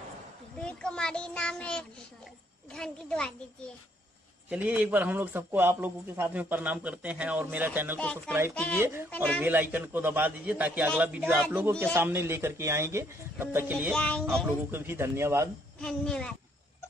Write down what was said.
कुमारी नाम है, घंटी दबा दीजिए। चलिए एक बार हम लोग सबको आप लोगों के साथ में प्रणाम करते हैं और मेरा चैनल को सब्सक्राइब कीजिए और बेल आइकन को दबा दीजिए ताकि अगला वीडियो आप लोगों के सामने लेकर के आएंगे। तब तक के लिए आप लोगों को भी धन्यवाद। धन्यवाद।